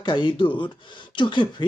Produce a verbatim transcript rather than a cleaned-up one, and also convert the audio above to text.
ইঁদুর চোখে।